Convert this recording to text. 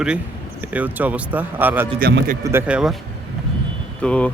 এ হচ্ছে অবস্থা। আর যদি আমাকে একটু দেখাই আবার, তো।